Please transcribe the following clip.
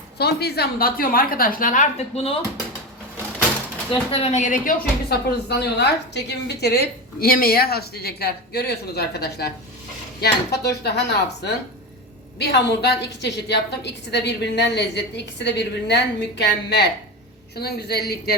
Son pizzamı da atıyorum arkadaşlar. Artık bunu göstermeme gerek yok çünkü sabırsızlanıyorlar. Çekimi bitirip yemeğe başlayacaklar. Görüyorsunuz arkadaşlar. Yani Fatoş daha ne yapsın? Bir hamurdan iki çeşit yaptım. İkisi de birbirinden lezzetli. İkisi de birbirinden mükemmel. Şunun güzellikleri.